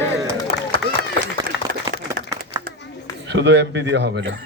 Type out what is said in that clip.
শুধু এমপি দিয়ে হবে না।